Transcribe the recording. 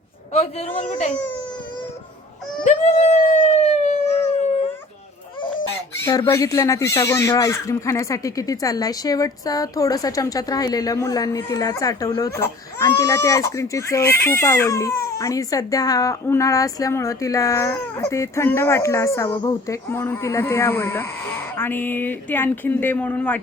ओ, ते रुमाल कुठे? तर बघितलं ना तिचा गोंधळ आईस्क्रीम खाण्यासाठी किती चाललाय. शेवटचा थोडंसं चमच्यात राहिलेलं मुलांनी तिला चाटवलं होतं आणि तिला ते आईस्क्रीमची चव खूप आवडली. आणि सध्या हा उन्हाळा असल्यामुळं तिला ते थंड वाटलं असावं बहुतेक, म्हणून तिला ते आवडलं आणि ती आणखीन दे म्हणून वाट.